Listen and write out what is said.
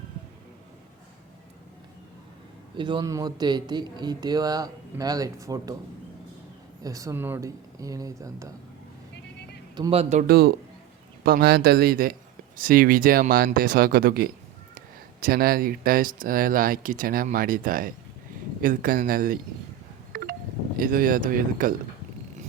ಇದು ಒಂದು ಮೂರ್ತಿ ಐತಿ. ಈ ದೇವರ ಮ್ಯಾಲೆ ಐತಿ ಫೋಟೋ. ಹೆಸರು ನೋಡಿ ಏನೈತೆ ಅಂತ. ತುಂಬಾ ದೊಡ್ಡ ಪ್ರಮಾಣದಲ್ಲಿ ಇದೆ. ಶ್ರೀ ವಿಜಯ ಮಹಾಂತೇಶ್ವರ ಗದುಗಿ. ಚೆನ್ನಾಗಿ ಟೈಲ್ಸ್ ಎಲ್ಲ ಹಾಕಿ ಚೆನ್ನಾಗಿ ಮಾಡಿದ್ದಾರೆ ಇಳಕಲ್ನಲ್ಲಿ. ಇದು ಯಾವುದು ಇಳಕಲ್.